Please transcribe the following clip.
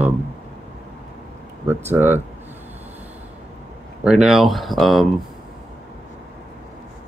But right now,